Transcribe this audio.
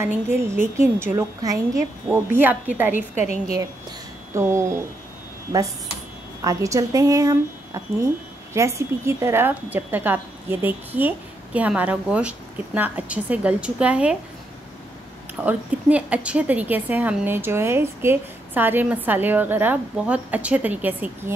मानेंगे, लेकिन जो लोग खाएंगे वो भी आपकी तारीफ़ करेंगे। तो बस आगे चलते हैं हम अपनी रेसिपी की तरफ। जब तक आप ये देखिए कि हमारा गोश्त कितना अच्छे से गल चुका है और कितने अच्छे तरीके से हमने जो है इसके सारे मसाले वगैरह बहुत अच्छे तरीके से किए।